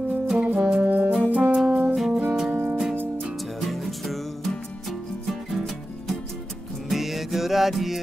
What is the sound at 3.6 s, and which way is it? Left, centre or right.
Music, centre.